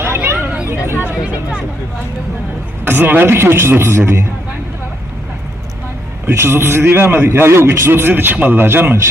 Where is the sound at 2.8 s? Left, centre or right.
Right.